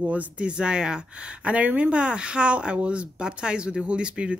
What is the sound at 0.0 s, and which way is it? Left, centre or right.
Speech, right.